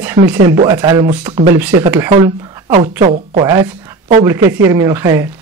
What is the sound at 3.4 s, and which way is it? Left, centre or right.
Speech, centre.